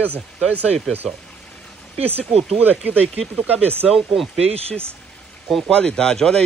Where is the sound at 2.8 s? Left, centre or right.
Right.